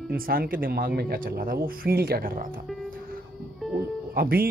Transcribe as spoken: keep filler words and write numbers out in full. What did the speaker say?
इंसान के दिमाग में क्या चल रहा था, वो फील क्या कर रहा था। अभी।